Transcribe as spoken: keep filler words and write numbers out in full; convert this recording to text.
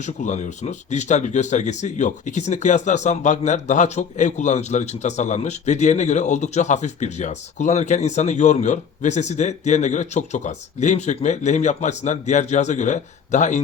Tuşu kullanıyorsunuz. Dijital bir göstergesi yok. İkisini kıyaslarsam Wagner daha çok ev kullanıcıları için tasarlanmış ve diğerine göre oldukça hafif bir cihaz. Kullanırken insanı yormuyor ve sesi de diğerine göre çok çok az. Lehim sökme, lehim yapma açısından diğer cihaza göre daha.